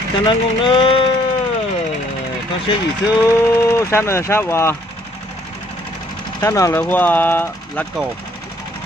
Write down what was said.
Cho nên cũng nữa có sẽ gì chứ sao nó sao à, sao nó là hoa lá cầu.